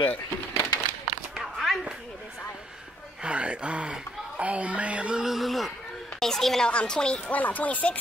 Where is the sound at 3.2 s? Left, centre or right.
Right.